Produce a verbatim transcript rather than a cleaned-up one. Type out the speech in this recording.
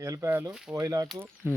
ఎల్లిపాయలు, ఓయిలాకు.